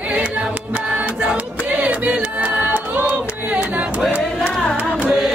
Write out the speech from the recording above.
Ela mu mbanza ukimbila, oh mwela. Mwela, mwela.